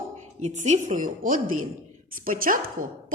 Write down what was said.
І цифрою 1. Спочатку.